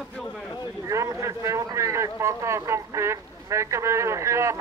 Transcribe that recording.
Jums šis nelikumīgais pasākums ir nekavējoši.